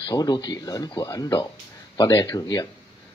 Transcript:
Số đô thị lớn của Ấn Độ và để thử nghiệm.